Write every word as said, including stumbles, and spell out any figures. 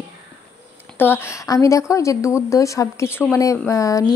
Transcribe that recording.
তো আমি দেখো এই যে দুধ দই সব কিছু মানে নিয়ে।